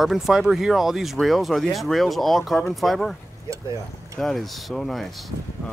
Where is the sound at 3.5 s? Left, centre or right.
Right.